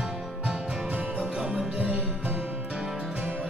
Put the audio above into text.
There'll come a day.